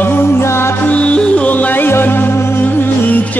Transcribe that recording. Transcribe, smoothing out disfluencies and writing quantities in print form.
Ngát hương ái ân.